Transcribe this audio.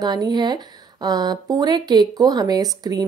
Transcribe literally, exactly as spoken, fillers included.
लगानी है। आ, पूरे केक को हमें इस क्रीम।